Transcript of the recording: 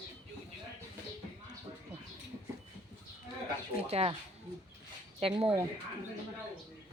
นี่จ้า แตงโม